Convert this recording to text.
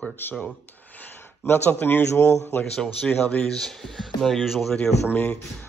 Quick, so not something usual. Like I said, we'll see how these, not a usual video for me.